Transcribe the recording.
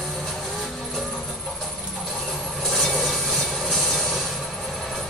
(no speech)